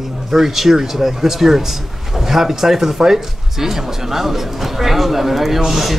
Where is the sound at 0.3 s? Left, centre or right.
Centre.